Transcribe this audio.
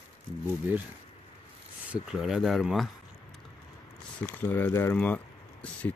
Bu bir skleroderma. Skleroderma.